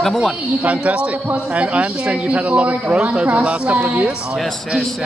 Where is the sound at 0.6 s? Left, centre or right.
Right.